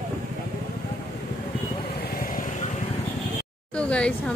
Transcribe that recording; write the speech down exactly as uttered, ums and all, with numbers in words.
तो गाइस हम।